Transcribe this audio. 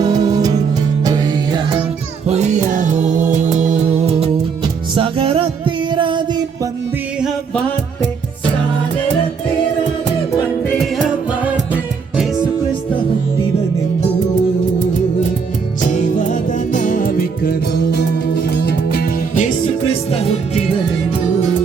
ಹೊಯ್ಯ ಹೊಯ್ಯ ಹೋ. ಸಾಗರ ತೀರದಿ ಬಂದಿಹ ವಾರ್ತೆ, ಸಾಗರ ತೀರದಿ ಬಂದಿಹ ವಾರ್ತೆ, ಯೇಸು ಕ್ರಿಸ್ತ ಹುಟ್ಟಿದನೆಂದು, ಜೀವದ ನಾವಿಕನು ಯೇಸು ಕ್ರಿಸ್ತ ಹುಟ್ಟಿದನೆಂದು.